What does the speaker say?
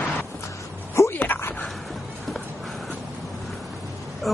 Oh yeah!